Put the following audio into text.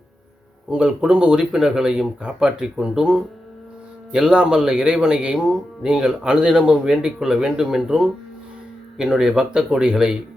உங்கள் குடும்ப உறுப்பினர்களையும் காப்பாற்றிக் கொண்டும் எல்லாம் வல்ல இறைவனையும் நீங்கள் அனுதினமும் வேண்டிக் கொள்ள வேண்டும் என்றும் என்னுடைய பக்த கோடிகளை.